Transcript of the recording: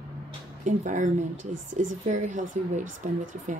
environment is a very healthy way to spend with your family.